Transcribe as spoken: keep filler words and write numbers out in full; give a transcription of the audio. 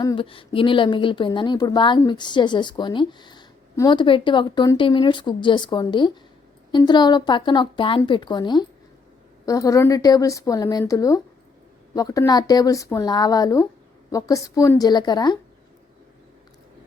గిన్నెలో మిగిలిపోయిందని. ఇప్పుడు బాగా మిక్స్ చేసేసుకొని మూత పెట్టి ఒక twenty minutes cook చేసుకోండి. ఇంతలో పక్కన ఒక ప్యాన్ పెట్టుకొని ఒక రెండు టేబుల్ స్పూన్ల మెంతులు, ఒకటిన్నర టేబుల్ స్పూన్ల ఆవాలు, ఒక స్పూన్ జీలకర్ర.